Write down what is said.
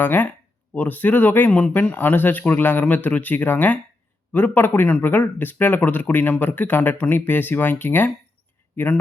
ஒரு சிறு தொகை முன்பின் அனுசரித்து கொடுக்கலாங்கிற மாதிரி தெரிவிச்சுக்கிறாங்க. விருப்பப்படக்கூடிய நண்பர்கள் டிஸ்பிளேல கொடுத்துருக்கூடிய நம்பருக்கு கான்டாக்ட் பண்ணி பேசி வாங்கிக்கோங்க.